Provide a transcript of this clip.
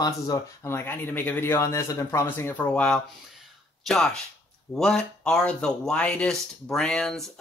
I'm like, I need to make a video on this. I've been promising it for a while. Josh, what are the widest brands